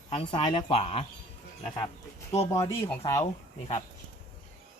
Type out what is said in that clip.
ทั้งซ้ายและขวา นะครับ ตัว body ของเขานี่ครับ